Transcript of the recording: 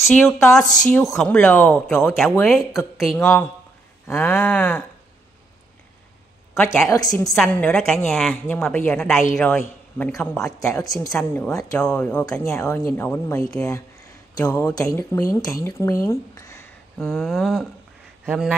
Siêu to siêu khổng lồ, trời ơi, chả quế cực kỳ ngon. Có chả ớt xiêm xanh nữa đó cả nhà, nhưng mà bây giờ nó đầy rồi, mình không bỏ chả ớt xiêm xanh nữa. Trời ơi cả nhà ơi, nhìn ổ bánh mì kìa, trời ơi, chảy nước miếng, chảy nước miếng. Hôm nay.